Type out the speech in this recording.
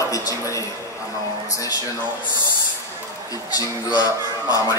ピッチングに先週のピッチングは、あまり。